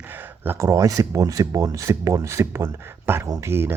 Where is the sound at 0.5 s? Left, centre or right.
Right.